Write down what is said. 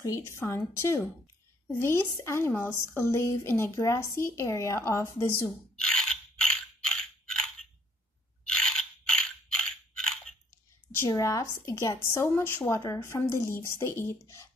Great fun too. These animals live in a grassy area of the zoo. Giraffes get so much water from the leaves they eat.